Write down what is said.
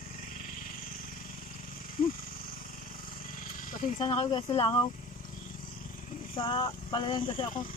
Pasensya na kayo guys sa langaw. Sa palayan kasi ako.